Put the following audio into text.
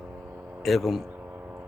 এরকম।